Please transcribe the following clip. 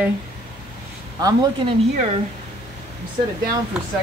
I'm looking in here. Let me set it down for a second.